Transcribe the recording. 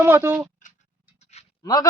હતું? મગ.